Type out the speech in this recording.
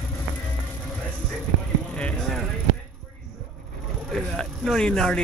Yeah. Look at that. Not.